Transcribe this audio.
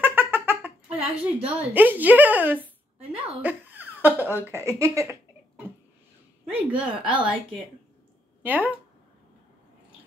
It actually does. It's juice. I know. Okay. Pretty good. I like it. Yeah?